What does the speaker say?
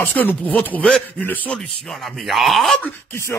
Parce que nous pouvons trouver une solution à l'amiable qui sera.